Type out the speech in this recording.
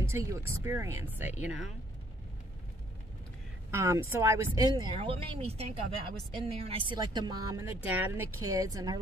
Until you experience it, you know? So I was in there. What made me think of it, I was in there and I see like the mom and the dad and the kids, and they're